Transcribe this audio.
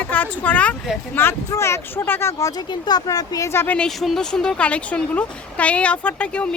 কাজ করা, মাত্র 100 টাকা গজে কিন্তু আপনারা পেয়ে যাবেন এই সুন্দর সুন্দর কালেকশনগুলো। তাই এই অফারটা কেউ